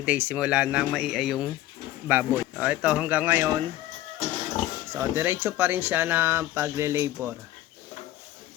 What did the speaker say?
Days simula nang maiay yung baboy. So, ito hanggang ngayon. So, diretso pa rin siya ng pagle-labor.